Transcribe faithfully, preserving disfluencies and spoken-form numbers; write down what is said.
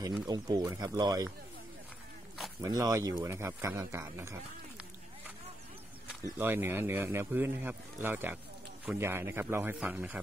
เห็นองค์ปู่นะครับลอย เหมือนลอยอยู่นะครับกลางอากาศนะครับ ลอยเหนือเหนือเหนือพื้นนะครับเราจากคุณยายนะครับเล่าให้ฟังนะครับ